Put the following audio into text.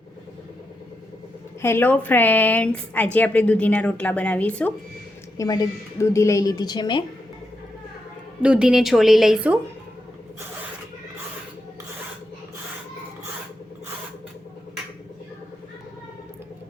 Hello friends, આજે આપણે દૂધીના રોટલા બનાવીશું. એ માટે દૂધી લઈ લીધી છે મેં. દૂધીને છોલી લઈશું.